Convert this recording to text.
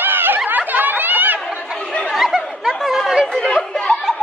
Natawa tuloy sila.